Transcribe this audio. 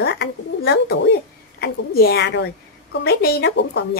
Anh cũng lớn tuổi, anh cũng già rồi, con bé Ni nó cũng còn nhỏ.